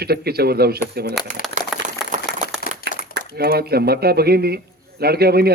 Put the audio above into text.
टक्केच्या वर जाऊ शकते. मला सांगा, गावातल्या माता भगिनी, लाडक्या बहिणी.